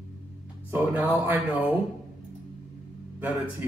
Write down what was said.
So now I know that a T